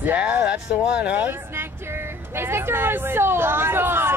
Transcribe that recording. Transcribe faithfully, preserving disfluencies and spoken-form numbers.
Yeah, that's the one, huh? Bassnectar. Bassnectar was so good.